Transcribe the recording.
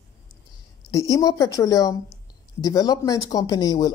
The Imo Petroleum Development Company will